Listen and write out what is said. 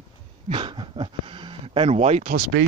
And white plus beige.